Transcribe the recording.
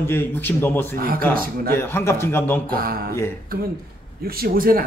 이제 60 넘었으니까 아, 그러시구나. 이제 환갑진갑 넘고. 아, 예. 그러면 65세는.